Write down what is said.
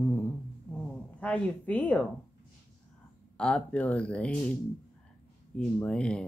How you feel? I feel that he might have.